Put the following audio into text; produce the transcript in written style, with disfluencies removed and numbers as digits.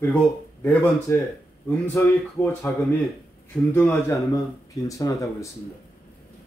그리고 네 번째, 음성이 크고 작음이 균등하지 않으면 빈천하다고 했습니다.